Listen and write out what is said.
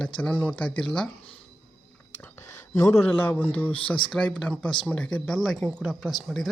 Channel ನೋಡ್ತಾ ಇದ್ದೀರಲ್ಲ, ನೋಡೋರೆಲ್ಲ ಒಂದು ಸಬ್ಸ್ಕ್ರೈಬ್ ಪ್ರೆಸ್ ಮಾಡಿ, ಹಾಗೆ ಬೆಲ್ ಐಕನ್ ಕೂಡ ಪ್ರೆಸ್ ಮಾಡಿದರೆ.